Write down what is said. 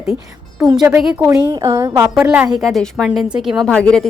तुमच्यापैकी कोणी वापरलं आहे का देशपांडेंचे किंवा भागीरथी?